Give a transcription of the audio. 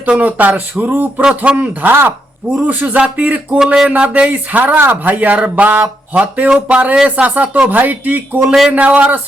তার শুরু প্রথম ধাপ। পুরুষ জাতির কোলে না দেই ছাড়া ভাইয়ার বাপ, হতেও পারে চাচাতো ভাইটি কোলে নেওয়ার।